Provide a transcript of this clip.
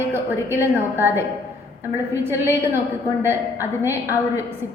ഒരിക്കലും നോക്കാതെ നമ്മൾ ഫ്യൂച്ചറിലേക്ക് നോക്കിക്കൊണ്ട് അതിനെ ആ ഒരു.